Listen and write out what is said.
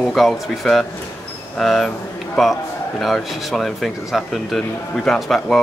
Goal, to be fair. But you know, it's just one of them things that's happened, and we bounced back well.